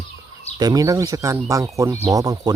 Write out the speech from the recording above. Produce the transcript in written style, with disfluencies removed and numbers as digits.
แต่มีนักวิชาการบางคนหมอบางคน